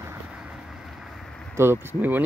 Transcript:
Todo pues muy bonito.